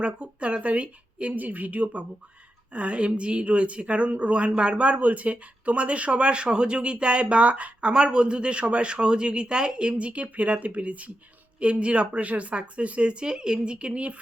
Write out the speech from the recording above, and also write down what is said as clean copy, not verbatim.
খুব তাড়াতাড়ি এমজির ভিডিও পাবো। এমজি রয়েছে, কারণ রোহান বারবার বলছে তোমাদের সবার সহযোগিতায় বা আমার বন্ধুদের সবার সহযোগিতায় এমজিকে ফেরাতে পেরেছি। এমজির অপারেশন সাকসেস হয়েছে, এমজিকে নিয়ে।